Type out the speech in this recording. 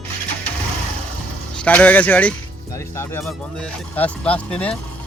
Start হয়ে গেছে গাড়ি। গাড়ি স্টার্ট হয়ে আবার বন্ধ হয়ে যাচ্ছে। ক্লাস 10-এ।